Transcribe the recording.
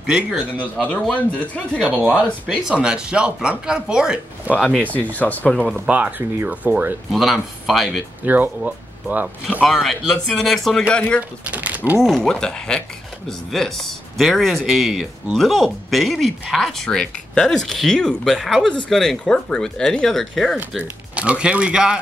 Bigger than those other ones, and it's going to take up a lot of space on that shelf, but I'm kind of for it. Well, I mean, as soon as you saw SpongeBob in the box, we knew you were for it. Well, then I'm 5 it. You're, well, wow. All right, let's see the next one we got here. Ooh, what the heck? What is this? There is a little baby Patrick. That is cute, but how is this going to incorporate with any other character? Okay, we got